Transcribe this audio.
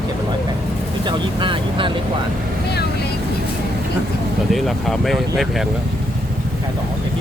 เก็บไป108นี่จะเอา25 25เล็กกว่า ไม่เอาเล็ก ตอนนี้ราคาไม่แพงแล้ว แค่2